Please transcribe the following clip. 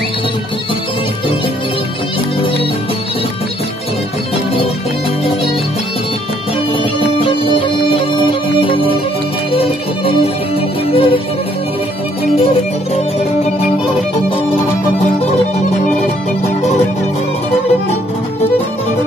(no speech)